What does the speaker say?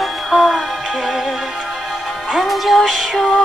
Pocket, and you're sure.